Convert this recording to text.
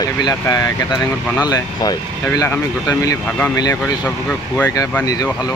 সেইবিলাক কেটাৰিঙত বনালে। সেইবিলাক আমি গোটেই মিলি ভাগা মিলি কৰি চবকে খুৱাই বা নিজেও খালোঁ।